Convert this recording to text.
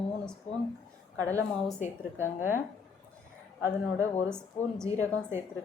3 spoon கடலை மாவு சேர்த்துருக்கேங்க. அதனோட 1 ஸ்பூன் ஜீரகம் சேர்த்துருக்கேன்.